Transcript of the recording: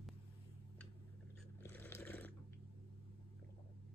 (no speech)